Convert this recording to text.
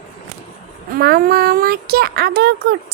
মামা আমাকে আদর করছে।